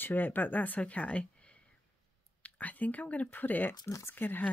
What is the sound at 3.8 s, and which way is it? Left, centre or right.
Speech, left.